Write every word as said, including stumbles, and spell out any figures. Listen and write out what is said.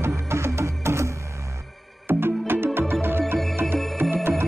(no speech)